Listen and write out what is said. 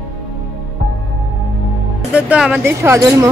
তো আমাদের সজল।